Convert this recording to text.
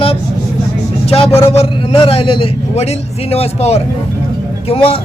च्या बरोबर न राहिलेले वडील श्रीनिवास पवार किंवा.